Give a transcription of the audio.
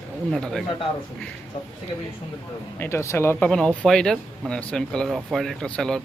ওড়নাটা দেখেন। ওড়নাটা আরো সুন্দর, সব থেকে বেশি সুন্দর এটা ওড়না। এটা সালোয়ার পাবেন অফ হোয়াইটের, মানে same colour off white একটা সালোয়ার।